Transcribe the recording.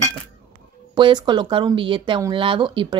Puedes colocar un billete a un lado y